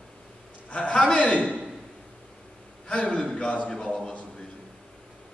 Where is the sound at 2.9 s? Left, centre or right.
Left.